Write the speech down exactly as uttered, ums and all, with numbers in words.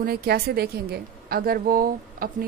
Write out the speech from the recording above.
उन्हें कैसे देखेंगे अगर वो अपनी।